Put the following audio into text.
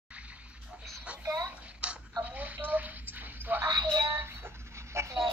Bismika amutu wa ahya. La.